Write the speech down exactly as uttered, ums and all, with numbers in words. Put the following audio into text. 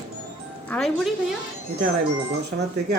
আড়াই ভরি ভাইয়া? এটা আড়াই ভরি, দশ আনা থেকে।